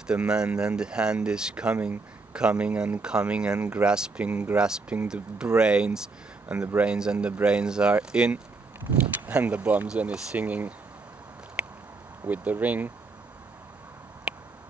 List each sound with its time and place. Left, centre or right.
0.0 s speech: centre
12.3 s speech: right